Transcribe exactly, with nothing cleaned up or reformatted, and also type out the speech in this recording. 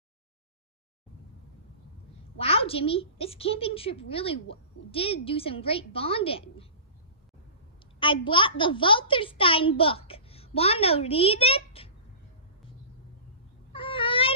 Wow, Jimmy, this camping trip really w- did do some great bonding. I brought the Walterstein book. Wanna read it? I